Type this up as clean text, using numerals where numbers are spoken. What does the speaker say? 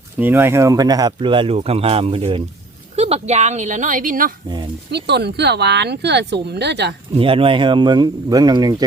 นี่หน่วยเฮิมเพิ่นนะครับหรือว่าลูกคำหามเพิ่นเดิน คือบักยางนี่แหละเนาะไอ้วินเนาะ แม่น มีต้นเครือหวานเครือสมเด้อจ้ะ นี่อันหน่วยเฮิมเบิ่งเบิ่งหนึ่งหนึ่งจะ